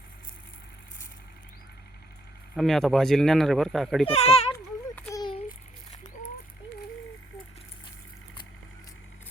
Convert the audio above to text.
आम्ही आता भाजीला नेणार आहे बरं का कढीपत्ता.